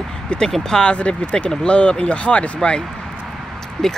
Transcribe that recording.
You're thinking positive, you're thinking of love, and your heart is right.